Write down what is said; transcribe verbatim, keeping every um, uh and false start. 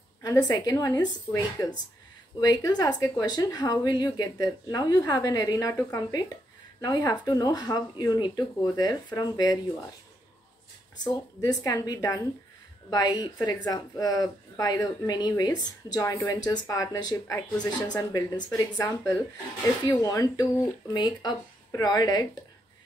And the second one is vehicles. Vehicles ask a question, how will you get there? Now you have an arena to compete. Now you have to know how you need to go there from where you are. So this can be done by, for example, uh, by the many ways: joint ventures, partnership, acquisitions and buildings. For example, if you want to make a product.